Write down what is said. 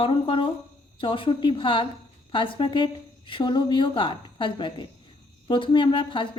সরল করো 64 ভাগ first bracket 16 বিয়োগ 8 ফার্স্ট ব্র্যাকেট। প্রথমে আমরা ফার্স্ট।